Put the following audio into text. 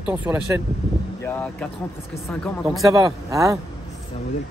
Temps sur la chaîne? Il y a 4 ans, presque 5 ans maintenant. Donc ça va, hein? C'est un modèle.